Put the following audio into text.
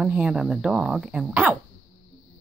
One hand on the dog and ow!